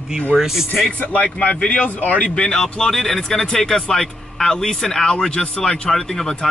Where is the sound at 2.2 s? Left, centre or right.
Centre.